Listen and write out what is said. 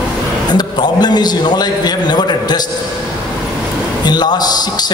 And the problem is, like we have never addressed in last 6,